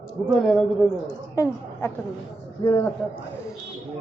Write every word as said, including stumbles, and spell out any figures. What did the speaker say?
দুটোই নেন, ওই দুটোই নেন। এই নিন, একটা দিন। নিয়ে নেন একটা।